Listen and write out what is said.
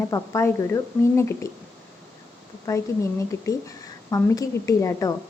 പപ്പായ്ക്കൊരു മീനിനെ കിട്ടി. പപ്പായ്ക്ക് മീനിനെ കിട്ടി, മമ്മിക്ക് കിട്ടിയില്ല കേട്ടോ.